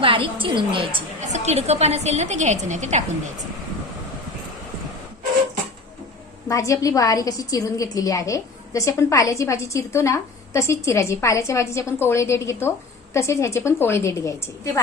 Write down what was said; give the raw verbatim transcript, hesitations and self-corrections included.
बारीक चिरून घ्यायची. असं किडकं पान असेल ना ते घ्यायचं नाही, ते टाकून द्यायचं. भाजी आपली बारीक अशी चिरून घेतलेली आहे. जशी आपण पाल्याची भाजी चिरतो ना तशीच चिरायची. पाल्याच्या भाजीचे आपण कोवळे देठ घेतो तसेच ह्याचे पण कोवळे देठ घ्यायचे. ते.